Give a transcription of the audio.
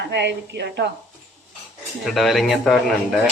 വേവിക്കുക കേട്ടോ. പടവലങ്ങ തോരനുണ്ട്.